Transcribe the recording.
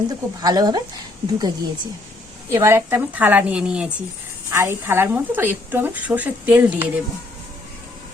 কিন্তু খুব ভালোভাবে ঢুকে গিয়েছে। এবার একটা আমি থালা নিয়ে নিয়েছি, আর এই থালার মধ্যে তো একটু আমি সর্ষের তেল দিয়ে দেব।